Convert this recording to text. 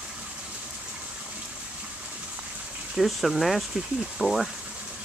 Just some nasty heat, boy.